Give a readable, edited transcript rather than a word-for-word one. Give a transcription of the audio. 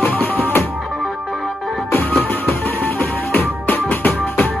(no speech)